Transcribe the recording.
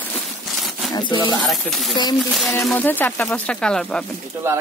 এটা হলো আরেকটা ডিজাইন, সেম ডিজাইনের মধ্যে চারটা পাঁচটা কালার পাবেন। এটা হলো।